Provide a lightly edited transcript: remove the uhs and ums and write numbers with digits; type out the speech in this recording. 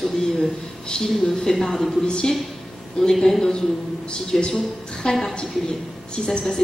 Sur des films faits par des policiers, on est quand même dans une situation très particulière. Si ça se passait